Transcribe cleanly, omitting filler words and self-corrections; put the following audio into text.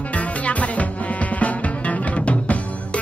อิหยังมาเนี่ย